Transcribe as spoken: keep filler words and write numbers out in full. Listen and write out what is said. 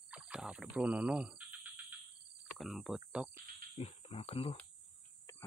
Dapat bro, nono. Bukan betok. Ih, makan bro.